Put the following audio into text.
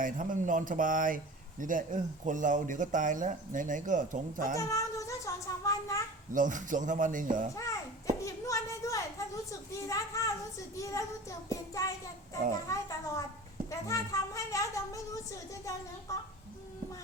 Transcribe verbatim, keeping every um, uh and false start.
ทำให้มันนอนสบายจะได้เออคนเราเดี๋ยวก็ตายแล้วไหนๆก็สงสาร จะลองดูถ้าสองสามวันนะ เราสองสามวันเองเหรอ ใช่ จะบีบนวดให้ด้วย ถ้ารู้สึกดีแล้วถ้ารู้สึกดีแล้วรู้สึกเปลี่ยนใจจะจะจะให้ตลอด แต่ถ้าทำให้แล้วยังไม่รู้สึกจะจะเนี้ยก็อืม